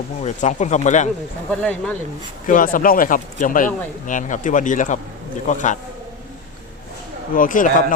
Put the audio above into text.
มือเวทสองคนครับมือแรง สองคนเลยมาเล่น คือว่าสำรองไว้ครับเตรียมไว้ สำรองไว้ งานครับที่ว่าดีแล้วครับเดี๋ยวก็ขาดโอเคแล้วครับ